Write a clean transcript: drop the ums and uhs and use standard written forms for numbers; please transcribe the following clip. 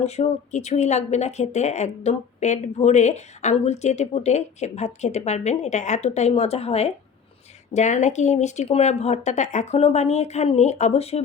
মাংস কিছুই লাগবে না খেতে, একদম পেট ভরে আঙ্গুল চেটে পুটে ভাত খেতে পারবেন। এটা এতটাই মজা হয়। যারা নাকি মিষ্টি কুমড়ার ভর্তাটা এখনও বানিয়ে খাননি, অবশ্যই।